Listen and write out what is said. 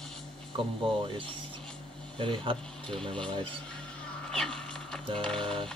Combo is very hard to memorize. The